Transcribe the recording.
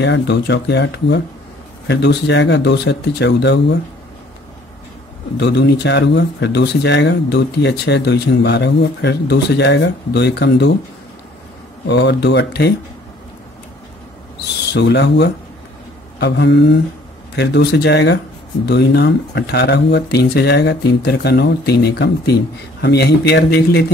8, 2 चौके 8 हुआ, फिर 2 से जाएगा, 2 सत्ते 14 हुआ, 2 दूनी 4 हुआ, फिर 2 से जाएगा, 2 3 6, 2 6 12 हुआ, फिर 2 से जाएगा, 2 एकम 2 और 2 अट्ठे 16 हुआ। अब हम फिर 2 से जाएगा, 2 नाम 18 हुआ, 3 से जाएगा, 3 तिरका 9, 3 एकम 3। हम यही पेयर देख लेते हैं।